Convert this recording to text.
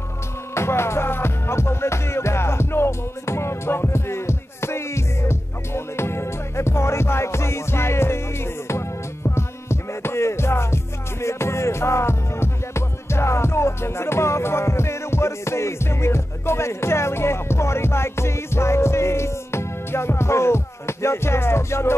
I wanna deal with the north to motherfucking seas. I wanna deal and party like G's, like G's. Give me a deal. Give me a deal. North to the motherfucking middle of the seas. Then we go back to Cali and party like G's, like G's. Young Cole, Young Castro, Young.